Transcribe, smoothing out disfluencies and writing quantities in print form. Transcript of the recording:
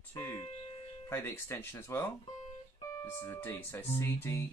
2. Play the extension as well. This is a D, so C, D,